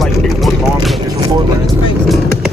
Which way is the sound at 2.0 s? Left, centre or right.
Centre.